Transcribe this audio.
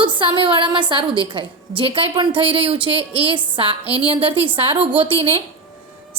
જ સામેવાળામાં સારું દેખાય. જે કાંઈ પણ થઈ રહ્યું છે એ એની અંદરથી સારું ગોતીને.